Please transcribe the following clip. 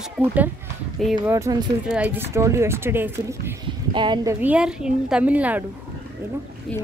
Scooter. We bought one scooter, I just told you yesterday actually, and we are in Tamil Nadu, you know.